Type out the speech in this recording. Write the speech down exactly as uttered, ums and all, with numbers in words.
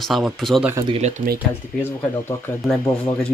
Savo epizodą, kad galėtume įkelti į Facebooką, dėl to, kad nebuvo vlogas.